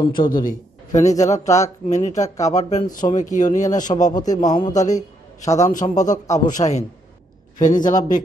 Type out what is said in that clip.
চৌধুরী, ফেনী জেলা truck mini truck covered van শ্রমিক ইউনিয়নের সভাপতি মোহাম্মদ আলী, সাধারণ সম্পাদক আবু শাহিন, ফেনী জেলা।